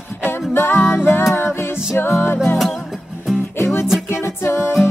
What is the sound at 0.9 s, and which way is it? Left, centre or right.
Music, left.